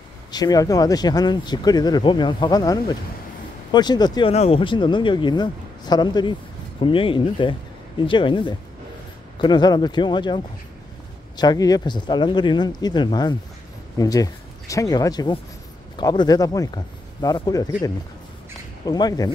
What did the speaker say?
취미 활동하듯이 하는 짓거리들을 보면 화가 나는 거죠. 훨씬 더 뛰어나고 훨씬 더 능력이 있는 사람들이 분명히 있는데, 인재가 있는데, 그런 사람들 기용하지 않고 자기 옆에서 딸랑거리는 이들만 이제 챙겨가지고 까불어대다 보니까 나라 꼴이 어떻게 됩니까? 엉망이 됩니다.